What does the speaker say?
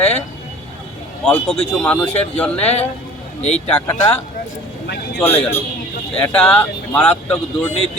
অল্প কিছু মানুষের জন্যে এই টাকাটা চলে গেল। এটা মারাত্মক দুর্নীতি।